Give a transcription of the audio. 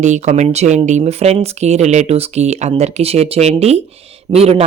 Comment చేయండి, మీ ఫ్రెండ్స్కి, రిలేటివ్స్కి అందరికీ షేర్ చేయండి. మీరు నా